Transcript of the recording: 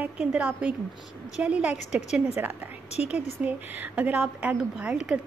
egg के अंदर आपको एक jelly like structure नज़र आता है, ठीक है, जिसमें अगर आप एग बॉइल्ड करते